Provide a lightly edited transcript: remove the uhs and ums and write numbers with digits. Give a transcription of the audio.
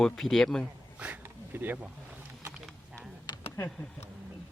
PDF มึง PDF เหรอ?